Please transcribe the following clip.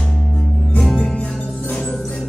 Que tenía los ojos.